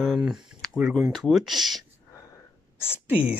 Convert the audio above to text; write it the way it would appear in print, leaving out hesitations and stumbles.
We're going to watch Space.